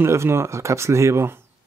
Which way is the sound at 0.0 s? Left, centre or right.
Right.